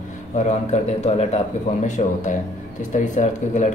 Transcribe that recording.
और ऑन करते हैं तो अलर्ट आपके फ़ोन में शो होता है। तो इस तरीके से अर्थक्वेक अलर्ट।